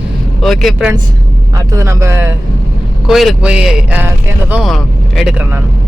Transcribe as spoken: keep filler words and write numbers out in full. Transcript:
Okay friends, அடுத்தது நம்ம கோயிலுக்கு போய் அஹ், சேர்ந்ததும் எடுக்கிறேன் நான்.